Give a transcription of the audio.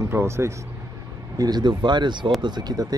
Pra vocês. Ele já deu várias voltas aqui, tá até